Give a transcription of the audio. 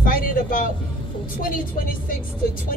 Excited about from 2026 to